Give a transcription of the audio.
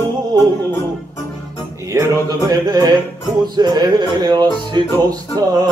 Jer od mene uzela si dosta.